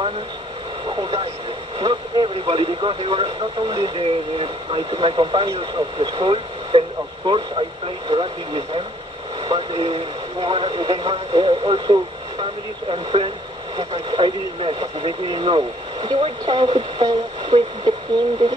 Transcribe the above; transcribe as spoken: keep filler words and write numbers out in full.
Ones who died. Not everybody, because they were not only the, the my, my companions of the school, and of course I played rugby with them, but uh, they were, they were uh, also families and friends that I, I didn't met, that I didn't know. You were childhood friends with the team. Do you